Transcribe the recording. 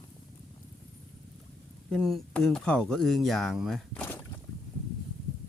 เป็นอึ่งเผากับอึ่งยางไหม